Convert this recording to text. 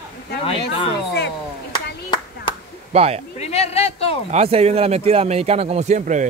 Ahí está. Está lista. Vaya. Primer reto. Ah, se viene la metida mexicana como siempre, ve.